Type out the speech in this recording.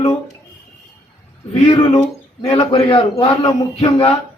వీరులు నేల కొరిగారు. వారిలో ముఖ్యంగా